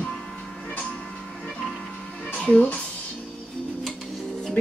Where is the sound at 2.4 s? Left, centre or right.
Left.